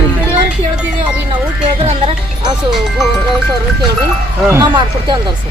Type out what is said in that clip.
ದೇವ್ರ ಕೇಳ್ತಿದೇವ್ರಿ ನಾವು. ಕೇಳಿದ್ರ ಅಂದ್ರೆ ಸರ್ ಕೇಳ್ರಿ, ನಾವು ಮಾಡ್ಕೊಡ್ತೇವೆ ಅಂದಾರ ಸರ್.